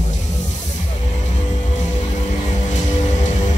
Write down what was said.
(no speech)